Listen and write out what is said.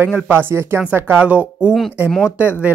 En el pase, y es que han sacado un emote de